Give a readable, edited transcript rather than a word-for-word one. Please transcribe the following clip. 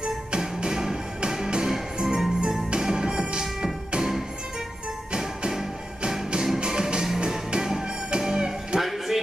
I haven't seen.